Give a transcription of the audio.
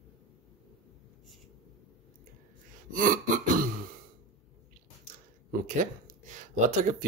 Okay, well, that took a few.